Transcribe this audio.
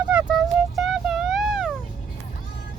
정신 차려.